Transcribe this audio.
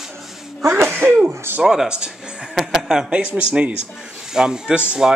Sawdust. Makes me sneeze. This slide.